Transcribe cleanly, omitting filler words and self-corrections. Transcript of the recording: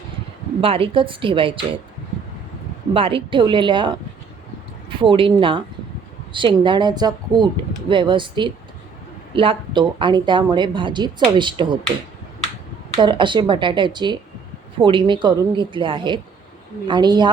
बारीकच ठेवायचे आहेत. बारीक ठेवलेल्या फोडींना शेंगदाण्याचा कूट व्यवस्थित लागतो आणि त्यामुळे भाजी चविष्ट होते. तर असे बटाट्याचे फोडी मी करून घेतले आहेत आणि ह्या.